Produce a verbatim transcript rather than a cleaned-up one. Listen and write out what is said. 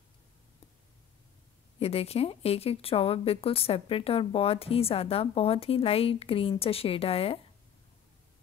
ये देखें, एक एक चावल बिल्कुल सेपरेट और बहुत ही ज़्यादा बहुत ही लाइट ग्रीन सा शेड आया है।